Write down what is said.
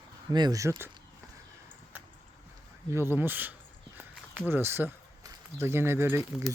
Mevcut. Yolumuz burası. Burada yine böyle güzel.